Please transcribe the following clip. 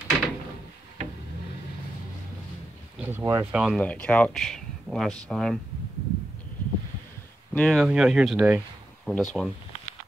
This is where I found that couch last time. Yeah, nothing out here today for this one.